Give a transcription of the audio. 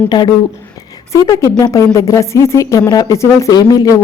ఉంటాడు. సీత కిడ్నాప్ అయిన దగ్గర CC camera visuals ఏమీ లేవు.